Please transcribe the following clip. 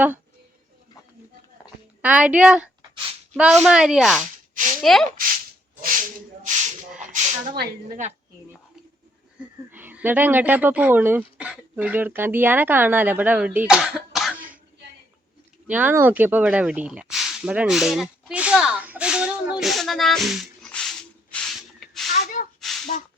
ആര്യ ബാബു മാരിയാ ഏ? അവിടെ മരുന്ന് കറക്കീന്. എന്നിട്ട് എങ്ങട്ടാ ഇപ്പൊ പോണ് വീഡിയോ എടുക്കാൻ? ദിയാനെ കാണാലോ, ഇവിടെ എവിടെ ഇല്ല. ഞാൻ നോക്കിയപ്പോ ഇവിടെ എവിടെ ഇല്ല, ഇവിടെ ഉണ്ടേന്. റിതുവോ? റിതുവിനെ ഒന്ന് വിളിച്ചോണ്ടാ.